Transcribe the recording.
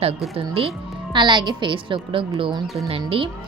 తగ్గుతుంది. అలాగే ఫేస్లో కూడా గ్లో ఉంటుందండి.